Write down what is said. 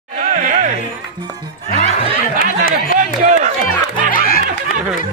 ¡Ándale, Poncho!